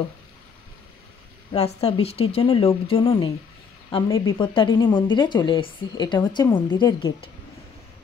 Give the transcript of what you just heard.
রাস্তা বৃষ্টির জন্য লোকজনও নেই। আমরা এই বিপত্তারিণী মন্দিরে চলে এসেছি। এটা হচ্ছে মন্দিরের গেট।